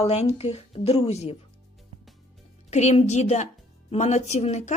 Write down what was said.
Маленьких друзів. Крім діда Маноцівника.